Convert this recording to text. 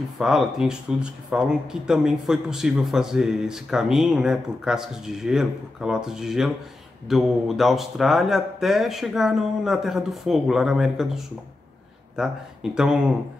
Fala, tem estudos que falam que também foi possível fazer esse caminho, né, por cascas de gelo, por calotas de gelo, da Austrália até chegar na Terra do Fogo, lá na América do Sul, tá? Então,